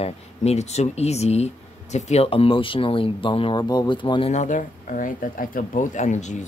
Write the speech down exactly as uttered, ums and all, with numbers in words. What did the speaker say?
Made it so easy to feel emotionally vulnerable with one another, all right? That I feel both energies.